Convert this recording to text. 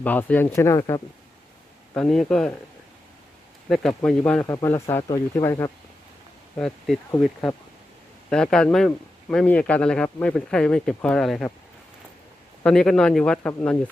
บ่าวสายัณห์ Channel ครับ ตอนนี้ก็ได้กลับมาอยู่บ้านนะครับ มารักษาตัวอยู่ที่บ้านครับก็ติดโควิดครับ แต่อาการไม่มีอาการอะไรครับ ไม่เป็นไข้ไม่เจ็บคออะไรครับ ตอนนี้ก็นอนอยู่วัดครับ นอนอยู่